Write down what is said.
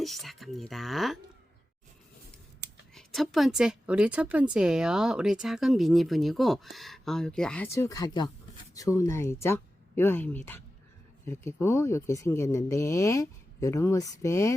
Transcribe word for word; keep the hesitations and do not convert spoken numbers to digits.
시작합니다. 첫 번째, 우리 첫 번째예요. 우리 작은 미니분이고 어, 여기 아주 가격 좋은 아이죠. 요 아이입니다. 이렇게고 여기 생겼는데 이런 모습의.